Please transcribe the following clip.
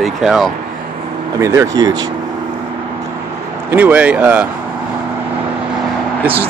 Baikal. I mean, they're huge. Anyway, this is